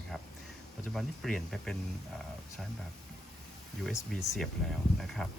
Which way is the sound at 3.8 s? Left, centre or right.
Centre.